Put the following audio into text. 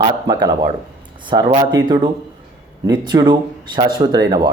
ఆత్మ కలవాడు, సర్వాతీతుడు, నిత్యుడు, శాశ్వతుడైనవాడు.